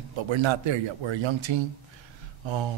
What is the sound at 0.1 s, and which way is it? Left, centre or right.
Speech, right.